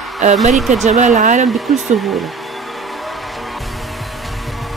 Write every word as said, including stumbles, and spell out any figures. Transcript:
ملكة جمال العالم بكل سهولة.